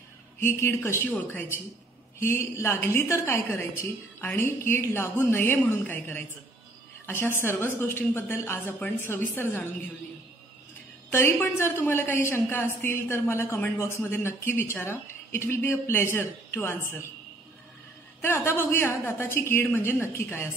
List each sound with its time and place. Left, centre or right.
0.4 s a woman's voice: left
1.1 s a woman's voice: left
11.1 s a woman's voice: left
18.2 s a woman's voice: left